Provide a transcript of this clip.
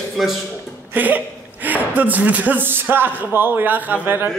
Fles op. Dat zagen we al, ja, ga verder.